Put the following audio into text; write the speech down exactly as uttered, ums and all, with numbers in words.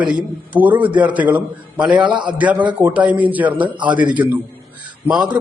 പൂർവ്വ വിദ്യാർത്ഥികളും മലയാള അധ്യാപക കൂട്ടായ്മയും ചേർന്ന് ആദരിക്കുന്നു. മാതൃ.